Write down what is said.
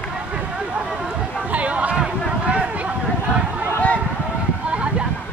係喎。